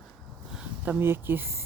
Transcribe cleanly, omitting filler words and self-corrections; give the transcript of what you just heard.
Там якісь.